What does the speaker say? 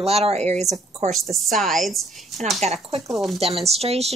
Lateral areas, of course, the sides. And I've got a quick little demonstration.